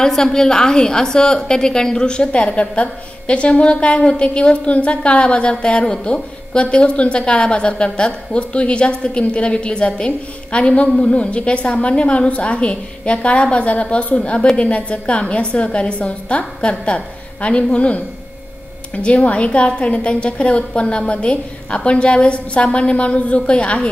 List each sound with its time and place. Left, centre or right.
0.0 s a woman's voice: centre; by 18.0 s left
19.0 s a woman's voice: left